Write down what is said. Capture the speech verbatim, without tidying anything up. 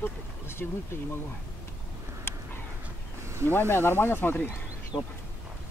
Тут застегнуть-то не могу. Снимай меня нормально, смотри, чтоб.